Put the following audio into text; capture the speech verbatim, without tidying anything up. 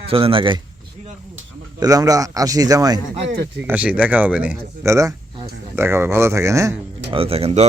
চলেন আগাই, তাহলে আমরা আসি জামাই, আসি, দেখা হবে নি দাদা, দেখা হবে। ভালো থাকেন, হ্যাঁ ভালো থাকেন। দোয়া।